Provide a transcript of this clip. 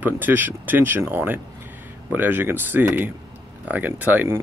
Putting tension on it, but as you can see, I can tighten.